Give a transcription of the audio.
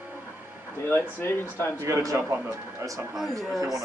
Daylight savings time. You gotta jump on them sometimes if you want.